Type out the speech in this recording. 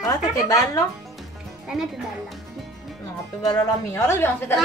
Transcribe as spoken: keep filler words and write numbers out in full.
Guardate che bello. La mia è più bella. No, più bella la mia. Ora dobbiamo aspettare.